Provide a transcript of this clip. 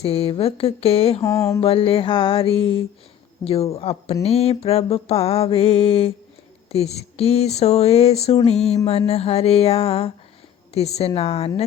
सेवक के हों बलिहारी, जो अपने प्रभ पावे। तिस की सोए सुणी मन हरिया, तिस नानक।